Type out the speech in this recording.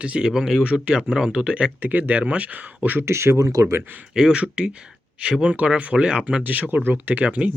এবং এই ওষুধটি আপনারা অন্তত 1 থেকে 1.5 মাস ওষুধটি সেবন করবেন। এই ওষুধটি সেবন করার ফলে আপনার যে সকল রোগ থেকে আপনি